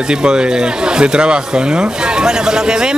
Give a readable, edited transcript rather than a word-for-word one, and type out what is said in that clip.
Tipo de trabajo, ¿no? Bueno, por lo que vemos.